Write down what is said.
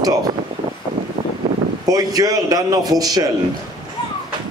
På å gjøre denne forskjellen.